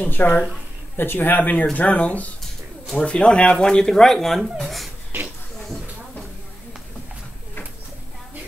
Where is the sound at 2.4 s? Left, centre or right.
Centre.